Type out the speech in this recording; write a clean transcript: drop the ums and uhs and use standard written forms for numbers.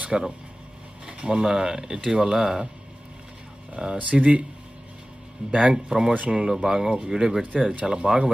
నమస్కారం. మొన్న ఇటీవల సిది బ్యాంక్ ప్రమోషన్లో భాగంగా ఒక వీడియో పెడితే అది చాలా బాగా.